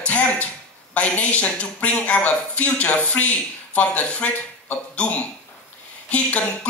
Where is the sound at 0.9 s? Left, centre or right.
Left.